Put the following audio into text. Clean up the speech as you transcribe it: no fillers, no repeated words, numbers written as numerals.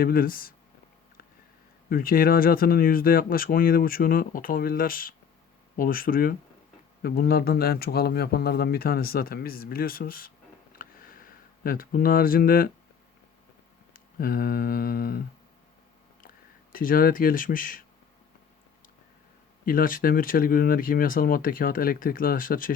Diyebiliriz. Ülke ihracatının yüzde yaklaşık 17,5'unu otomobiller oluşturuyor. Ve bunlardan da en çok alım yapanlardan bir tanesi zaten biziz, biliyorsunuz. Evet, bunun haricinde ticaret gelişmiş. İlaç, demir çelik ürünleri, kimyasal madde, kağıt, elektrikli araçlar,